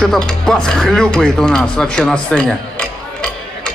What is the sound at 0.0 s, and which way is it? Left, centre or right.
Speech, centre.